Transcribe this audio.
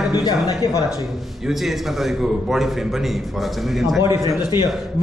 दुईटा भन्दा के फरक छ यो? यो चाहिँ यसमा तपाईँको बडी फ्रेम पनि फरक छ, medium body frame जस्तै यो।